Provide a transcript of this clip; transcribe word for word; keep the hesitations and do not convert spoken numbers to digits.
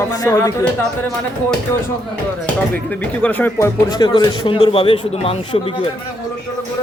সহ বিক্রি। তাড়াতাড়ি মানে খই টই সব করে। সবই কিন্তু বিক্রি করার সময় প- পরিষ্কার করে সুন্দরভাবে শুধু মাংস বিক্রি করে। মানে হলুদ টলুদ।